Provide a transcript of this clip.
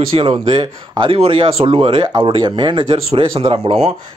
விஷயங்களை வந்து அறிவுரையாக சொல்லுவார் அவருடைய மேனேஜர் சுரேஷ் சந்திரா மூலம்.